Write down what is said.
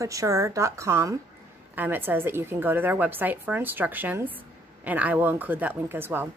Couture.com. It says that you can go to their website for instructions, and I will include that link as well.